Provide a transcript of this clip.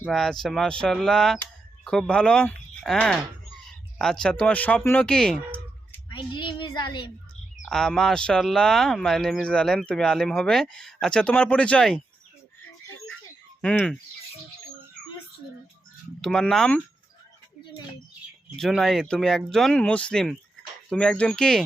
আচ্ছা, মাশাআল্লাহ, খুব ভালো। হ্যাঁ, আচ্ছা, তোমার স্বপ্ন কি? My dream is Alim. মাশাআল্লাহ, my name is আলেম, তুমি আলিম হবে। আচ্ছা, তোমার পরিচয়? মুসলিম। তোমার নাম? জুনাইদ। জুনাইদ, তুমি একজন মুসলিম। তুমি একজন কি?